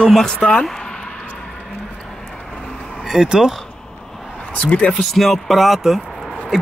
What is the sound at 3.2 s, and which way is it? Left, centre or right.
Speech, centre.